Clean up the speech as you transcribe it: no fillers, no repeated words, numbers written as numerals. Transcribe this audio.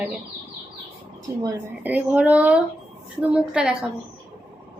কি বলবে? এই ঘোরো, শুধু মুখটা দেখাবো।